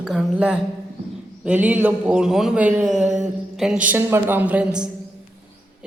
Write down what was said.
இருக்கான்ல, வெளியில் போகணுன்னு டென்ஷன் பண்ணுறான் ஃப்ரெண்ட்ஸ்.